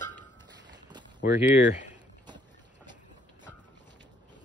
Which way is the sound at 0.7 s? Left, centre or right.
Centre.